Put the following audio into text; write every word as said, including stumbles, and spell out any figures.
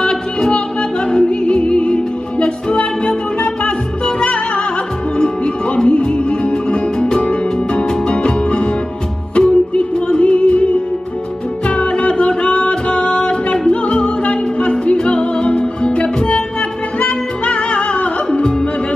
Yo me dormí y el sueño de una pastora juntito a mí, juntito a mí, tu cara dorada, ternura y pasión, qué pena que el alba me